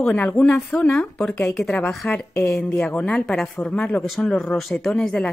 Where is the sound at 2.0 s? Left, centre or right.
Left.